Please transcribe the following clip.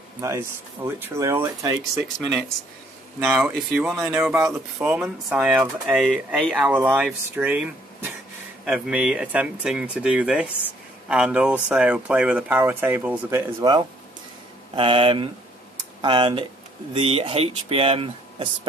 That is literally all it takes, 6 minutes. Now, if you want to know about the performance, I have a 8-hour live stream of me attempting to do this, and also play with the power tables a bit as well. And the HBM,